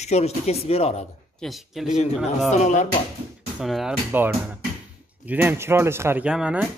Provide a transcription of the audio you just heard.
Shu ko'rinishda kesib beraveradi. Bugungi stanoklar bor. Stanoklar bor mana. Juda ham chiroyli chiqar ekan mana.